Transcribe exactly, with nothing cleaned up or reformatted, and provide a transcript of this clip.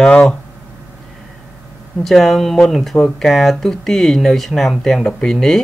អញ្ចឹងមុននឹងធ្វើការទស្សន៍ទាយនៅឆ្នាំទាំងដប់ពីរនេះ។